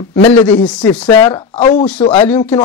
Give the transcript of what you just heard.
من لديه استفسار أو سؤال يمكن.